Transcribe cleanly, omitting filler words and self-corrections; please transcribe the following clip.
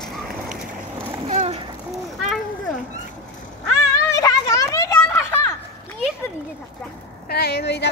아, 힘들어. 아, 왜 다 나를 잡아! 이예슬 이제 잡자. 그래, 얘도 이제.